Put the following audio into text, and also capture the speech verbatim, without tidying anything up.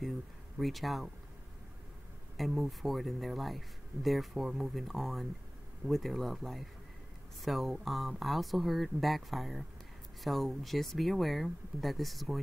To reach out and move forward in their life, therefore moving on with their love life. So um, I also heard backfire. So just be aware that this is going